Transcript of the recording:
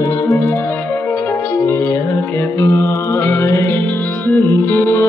เสียแก่พายขึ้นบัว